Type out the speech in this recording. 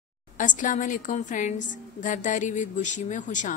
अस्सलाम वालेकुम friends, घरदारी with बुशी में खुश।